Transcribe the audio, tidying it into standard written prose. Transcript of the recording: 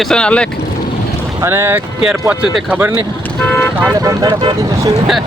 આલેખ અને ક્યારે પહોંચશું તે ખબર નહીં. કાલે પંદરે પહોંચી જશું.